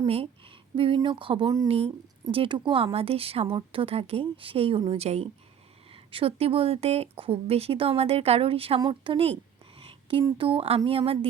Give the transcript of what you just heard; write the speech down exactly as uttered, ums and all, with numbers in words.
বিভিন্ন খবর নিই, যেটুকু আমাদের সামর্থ্য থাকে সেই অনুযায়ী। সত্যি বলতে খুব বেশি তো আমাদের কারোরই সামর্থ্য নেই, কিন্তু আমি আমার।